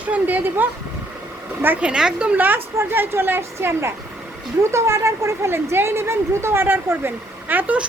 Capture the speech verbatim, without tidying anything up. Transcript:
দিয়ে দিব। দেখেন, একদম লাস্ট পর্যায়ে চলে আসছি আমরা। দ্রুত অর্ডার করে ফেলেন, যেই নেবেন দ্রুত অর্ডার করবেন। এত।